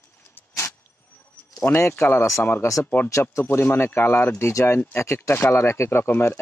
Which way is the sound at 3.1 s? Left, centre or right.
Left.